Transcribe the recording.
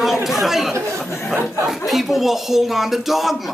How tight people will hold on to dogma.